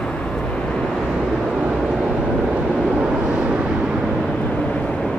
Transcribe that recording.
(no speech)